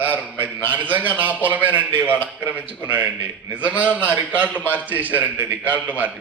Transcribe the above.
Sir, మరి నా నిజంగా నా పొలమేనండి, వాడు ఆక్రమించుకున్నాడండి. నిజమే నా రికార్డులు మార్చేశారండి, రికార్డులు మార్చి.